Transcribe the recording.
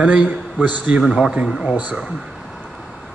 Many with Stephen Hawking also.